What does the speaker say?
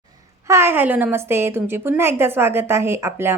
हाय, hello, नमस्ते. तुमचे पुन्हा एकदा स्वागत आहे आपल्या.